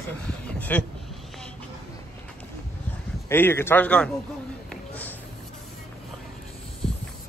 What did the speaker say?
Hey, your guitar's gone. Go, go, go.